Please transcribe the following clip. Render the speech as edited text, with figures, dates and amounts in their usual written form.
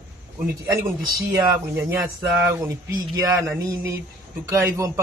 Yaani kunitishia, kuninyanyasa, kunipiga na nini, tukaa hivyo.